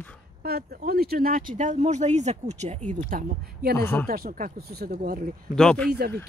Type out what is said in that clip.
Pa oni će naći, da možda iza kuće idu tamo. Ja ne znam tačno kako su se dogovorili. Dobro. Možda iza.